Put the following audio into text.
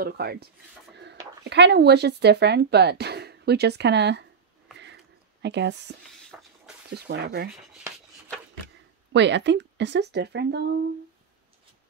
Little cards. I kind of wish it's different, but we just kind of, I guess, just whatever. Wait, I think, is this different though?